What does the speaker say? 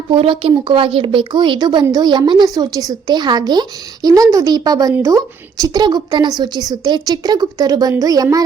ಪೂರ್ವಕ್ಕೆ ಮುಖವಾಗಿ ಇಡಬೇಕು. ಇದು ಬಂದು ಯಮನ ಸೂಚಿಸುತ್ತೆ. ಹಾಗೆ ಇನ್ನೊಂದು ದೀಪ ಬಂದು ಚಿತ್ರಗುಪ್ತನ ಸೂಚಿಸುತ್ತೆ. ಚಿತ್ರಗುಪ್ತರು ಬಂದು ಯಮ.